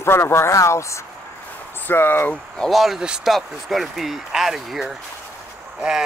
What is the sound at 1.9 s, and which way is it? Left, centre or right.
Speech, left.